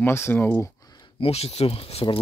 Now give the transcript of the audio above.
Maslinovu mušicu.